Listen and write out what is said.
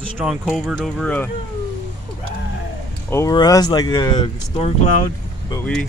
A strong culvert over us like a storm cloud, but we